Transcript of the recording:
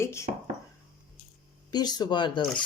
1 su bardağı.